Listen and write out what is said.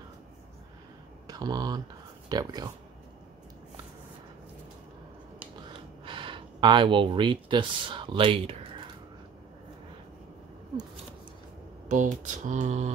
Come on. There we go. I will read this later. Bolton.